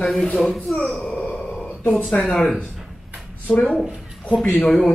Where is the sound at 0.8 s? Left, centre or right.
Left.